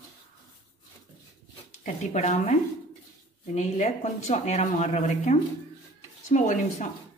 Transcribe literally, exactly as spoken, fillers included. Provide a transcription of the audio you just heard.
கட்டிப்படாமல் நெய்யில் கொஞ்சம் நேரம் மாறுற வரைக்கும் சும்மா ஒரு நிமிஷம்.